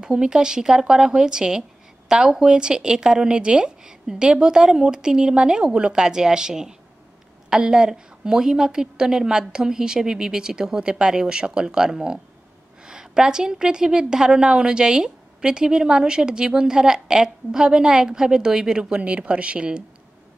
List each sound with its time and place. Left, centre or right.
0.0 s a woman's voice: centre